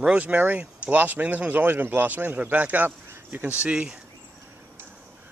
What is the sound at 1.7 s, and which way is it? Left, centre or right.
Speech, right.